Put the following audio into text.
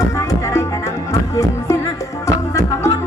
ใครจะได้กระนังมากินสินะชมสักกะมน